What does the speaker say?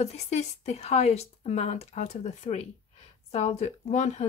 But this is the highest amount out of the three. So I'll do 100.